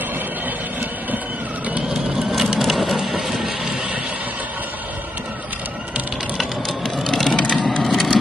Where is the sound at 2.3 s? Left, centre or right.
Centre.